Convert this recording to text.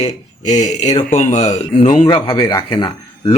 এরকম নোংরাভাবে রাখে না।